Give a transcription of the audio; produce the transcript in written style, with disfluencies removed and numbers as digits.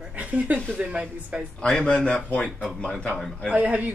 Because it might be spicy. I am at that point of my time. Have you?